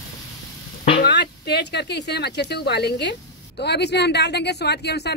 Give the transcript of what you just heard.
तो आंच तेज करके इसे हम अच्छे से उबालेंगे। तो अब इसमें हम डाल देंगे स्वाद के अनुसार।